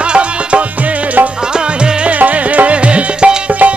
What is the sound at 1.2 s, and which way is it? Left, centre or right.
Music, right.